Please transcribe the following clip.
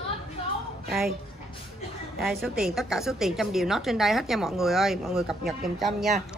Đây. Đây số tiền, tất cả số tiền Trâm đều note trên đây hết nha mọi người ơi. Mọi người cập nhật giùm Trâm nha.